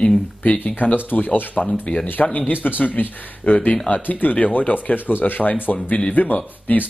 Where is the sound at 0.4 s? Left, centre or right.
Left.